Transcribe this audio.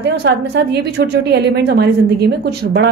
हैं और साथ में साथ ये भी छोटी छोटी एलिमेंट्स हमारी ज़िंदगी में कुछ बड़ा।